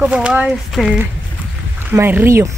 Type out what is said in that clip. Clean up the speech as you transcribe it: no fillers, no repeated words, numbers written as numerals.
Cómo va este My río.